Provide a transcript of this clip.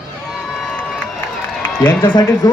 यांच्यासाठी.